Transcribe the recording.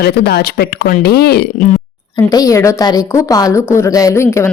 అయితే దాచిపెట్టుకోండి. అంటే 7వ తారీఖు పాలు, కూరగాయలు ఇంకేమైనా.